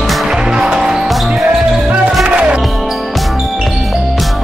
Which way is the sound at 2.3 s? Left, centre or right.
Right.